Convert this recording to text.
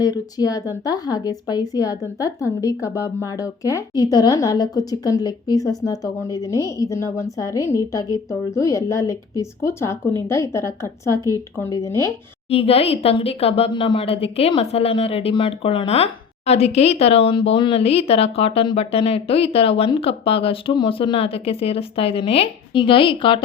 ರುಚಿಯಾದಂಥ ಹಾಗೆ ಸ್ಪೈಸಿ ಆದಂಥ ತಂಗಡಿ ಕಬಾಬ್ ಮಾಡೋಕೆ ಈ ಥರ 4 ಚಿಕನ್ ಲೆಗ್ ಪೀಸಸ್ನ ತೊಗೊಂಡಿದ್ದೀನಿ. ಇದನ್ನು ಒಂದು ಸಾರಿ ನೀಟಾಗಿ ತೊಳೆದು ಎಲ್ಲ ಲೆಗ್ ಪೀಸ್ಗೂ ಚಾಕುನಿಂದ ಈ ಥರ ಕಟ್ಸಾಕಿ ಇಟ್ಕೊಂಡಿದ್ದೀನಿ. ಈಗ ಈ ತಂಗಡಿ ಕಬಾಬ್ನ ಮಾಡೋದಕ್ಕೆ ಮಸಾಲಾನ ರೆಡಿ ಮಾಡ್ಕೊಳ್ಳೋಣ. ಅದಕ್ಕೆ ಈ ಥರ ಒಂದು ಬೌಲ್ನಲ್ಲಿ ಈ ಥರ ಕಾಟನ್ ಬಟ್ಟೆನ ಇಟ್ಟು ಈ ಥರ 1 ಕಪ್ ಆಗೋಷ್ಟು ಮೊಸರನ್ನ ಅದಕ್ಕೆ ಸೇರಿಸ್ತಾ ಇದ್ದೀನಿ. ಈಗ ಈ ಕಾಟನ್